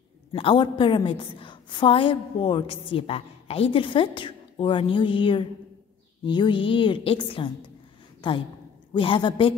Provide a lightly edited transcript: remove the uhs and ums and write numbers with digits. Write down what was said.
In our pyramids fireworks. يبقى عيد الفطر or a New Year؟ New Year, excellent. طيب، we have a big.